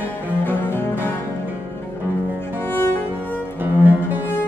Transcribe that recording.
(no speech)